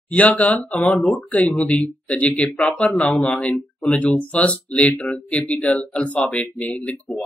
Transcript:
اها ڳالهه اوهان نوٽ ڪئي هوندي ته جيڪي پراپر نائون آهن ان جو first letter capital alphabet ۾ لکبو.